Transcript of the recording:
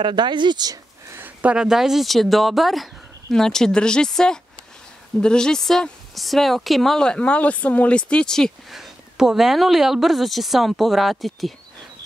Paradajzić je dobar, znači drži se, sve je okej, malo su mu listići povenuli, ali brzo će se on povratiti.